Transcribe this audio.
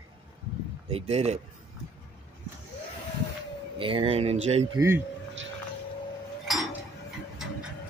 They did it. Aaron and JP.